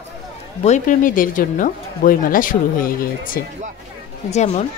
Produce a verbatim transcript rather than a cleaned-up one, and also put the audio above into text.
বইপ্রেমীদের জন্য বইমেলা শুরু হয়ে গিয়েছে। যেমন।